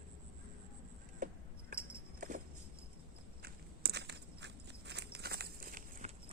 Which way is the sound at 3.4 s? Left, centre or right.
Right.